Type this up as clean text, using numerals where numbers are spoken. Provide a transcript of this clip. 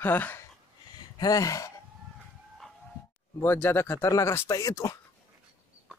हाँ, है। बहुत ज़्यादा खतरनाक रास्ता है ये तो।